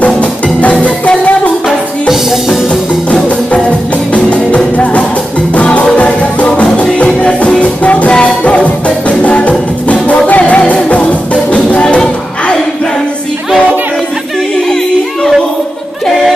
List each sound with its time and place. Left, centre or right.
0.0 s music: left
1.7 s music: centre
4.1 s music: left
5.9 s music: left